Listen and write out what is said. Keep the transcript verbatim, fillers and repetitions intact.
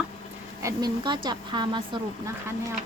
แอดมินก็จะพามาสรุปนะคะแนว